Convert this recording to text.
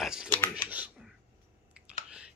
That's delicious.